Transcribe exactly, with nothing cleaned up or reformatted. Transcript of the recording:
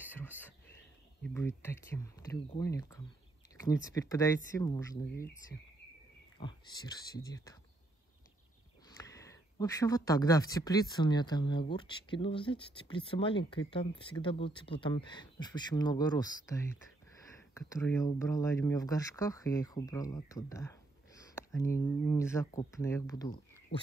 Роз. И будет таким треугольником. К ним теперь подойти можно, видите. А, сир сидит. В общем, вот так, да, в теплице у меня там и огурчики. Ну, вы знаете, теплица маленькая, и там всегда было тепло. Там, между прочим, много роз стоит, которые я убрала. Они у меня в горшках, и я их убрала туда. Они не закопаны, я их буду